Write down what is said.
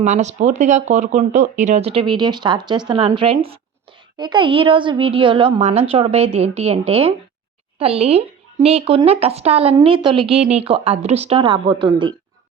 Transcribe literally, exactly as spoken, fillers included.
మనస్ఫూర్తిగా కోరుకుంటూ ఈరోజు వీడియో స్టార్ట్ చేస్తున్నాను ఫ్రెండ్స్. ఇక ఈరోజు వీడియోలో మనం చూడబోయేది ఏంటి అంటే, తల్లి నీకున్న కష్టాలన్నీ తొలగి నీకు అదృష్టం రాబోతుంది.